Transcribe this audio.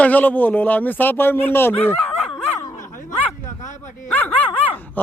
कशाला बोलवलं? आम्ही साप आहे म्हणून आलोय.